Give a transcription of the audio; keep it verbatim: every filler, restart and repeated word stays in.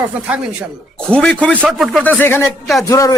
Option থাকবে ইনশাল্লাহ। খুবই খুবই ছটফট করতেছে। এখানে একটা জোড়া রয়েছে।